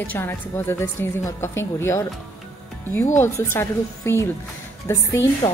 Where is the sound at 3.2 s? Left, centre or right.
Centre.